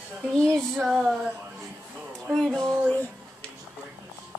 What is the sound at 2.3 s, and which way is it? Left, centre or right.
Speech, centre.